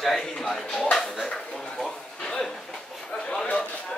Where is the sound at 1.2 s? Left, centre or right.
Centre.